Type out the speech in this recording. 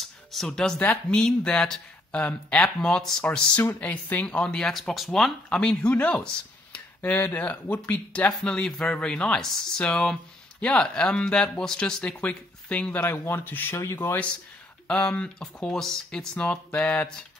So does that mean that app mods are soon a thing on the Xbox One? I mean, who knows? It would be definitely very, very nice. So yeah, that was just a quick thing that I wanted to show you guys. Of course, it's not that